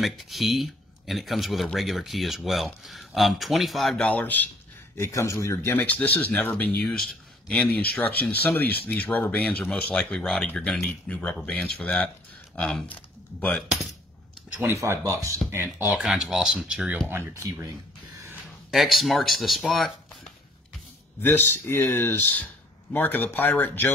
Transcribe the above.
Key, and it comes with a regular key as well. $25. It comes with your gimmicks. This has never been used, and the instructions. Some of these rubber bands are most likely rotted. You're going to need new rubber bands for that. But 25 bucks and all kinds of awesome material on your key ring. X marks the spot. This is Mark of the Pirate, Joe.